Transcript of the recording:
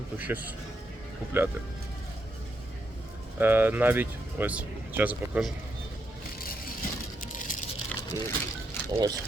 Щось купляти. Навіть ось, зараз я покажу. Ось.